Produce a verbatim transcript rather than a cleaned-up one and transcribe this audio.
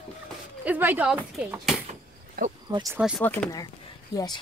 It's my dog's cage. Oh, let's let's look in there. Yes.